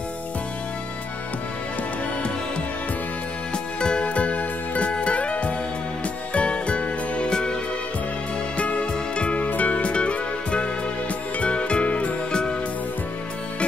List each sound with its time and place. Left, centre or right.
3.8 s music: left
8.5 s music: left